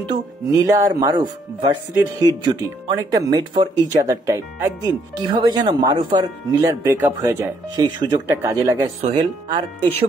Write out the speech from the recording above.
কিন্তু নীলা আর মারুফ ভার্সিটির হিট জুটি, অনেকটা made for each other type. একদিন কিভাবে যেন মারুফ আর নীলার ব্রেকআপ হয়ে যায়, সেই সুযোগটা কাজে লাগায় সোহেল। আর এসব।